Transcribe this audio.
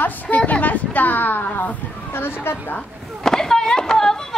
してきました。楽しかった？